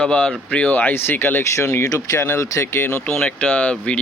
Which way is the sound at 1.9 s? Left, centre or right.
Left.